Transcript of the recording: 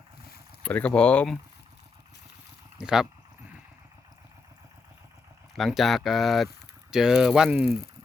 สวัสดีครับผม นี่ครับ หลังจาก เจอวัน